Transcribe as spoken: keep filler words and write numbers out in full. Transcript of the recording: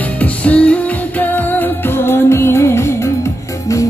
时隔多年。